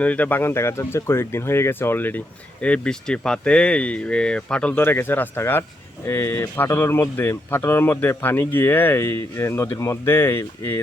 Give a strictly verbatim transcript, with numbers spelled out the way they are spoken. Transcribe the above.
নদীটা বাগান দেখা যাচ্ছে কয়েকদিন হয়ে গেছে অলরেডি। এই বৃষ্টিপাতে এই এ, ফাটল ধরে গেছে রাস্তাঘাট। এই ফাটলের মধ্যে ফাটলের মধ্যে পানি গিয়ে এই এ, নদীর মধ্যে এই- এই।